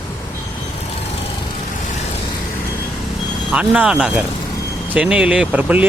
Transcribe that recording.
அண்ணா நகர் சென்னையிலே பிரபல்ய.